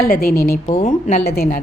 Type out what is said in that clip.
நல்லதை நினைப்போம், நல்லதே.